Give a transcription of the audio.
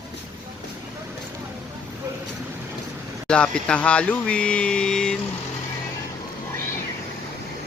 Lapit na Halloween.